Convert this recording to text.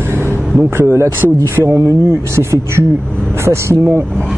Donc l'accès aux différents menus s'effectue facilement.